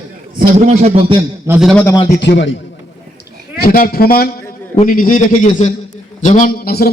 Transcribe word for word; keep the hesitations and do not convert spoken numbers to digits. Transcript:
সাইফুর রহমান সাহেব বলতেন, নাজিরাবাদ আমার দ্বিতীয় বাড়ি। সেটার প্রমাণ উনি নিজেই রেখে গিয়েছেন। যখন নাসির।